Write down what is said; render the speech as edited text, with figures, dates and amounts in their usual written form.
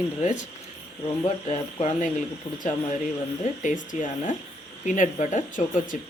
Rich, ரொம்ப குழந்தைங்களுக்கு பிடிச்ச மாதிரி வந்து டேஸ்டியான peanut butter choco chip.